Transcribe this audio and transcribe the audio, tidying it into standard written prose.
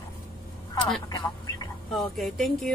خلاص، okay، ما في مشكلة. Okay, thank you.